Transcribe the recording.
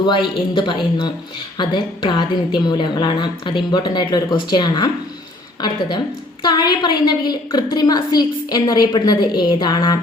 പൊതുവായി എന്ത് പറയുന്നു? അത് പ്രാതിനിധ്യ മൂലകങ്ങളാണ്. അത് ഇമ്പോർട്ടന്റ് ആയിട്ടുള്ള ഒരു ക്വസ്റ്റ്യൻ ആണ്. അടുത്തത്, താഴെ പറയുന്നവയിൽ കൃത്രിമ സിൽക്സ് എന്നറിയപ്പെടുന്നത് ഏതാണ്?